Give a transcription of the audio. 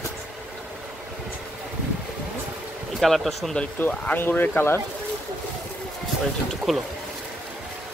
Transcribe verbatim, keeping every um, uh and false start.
এই কালারটা সুন্দর, একটু আঙ্গুরের কালার। এটা একটু খোলো।